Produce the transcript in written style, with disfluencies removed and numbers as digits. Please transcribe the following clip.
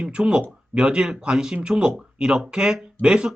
종목, 몇일 관심 종목 이렇게 매수.